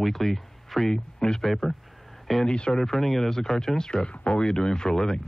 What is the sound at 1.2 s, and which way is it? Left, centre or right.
Speech, centre.